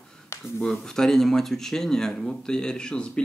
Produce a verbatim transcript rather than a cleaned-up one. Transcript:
Как бы повторение мать учения. Вот я решил запилить.